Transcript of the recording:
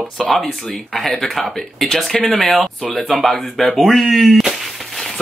So obviously, I had to cop it. It just came in the mail, so let's unbox this bad boy.